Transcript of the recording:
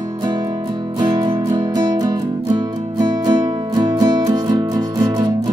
(no speech)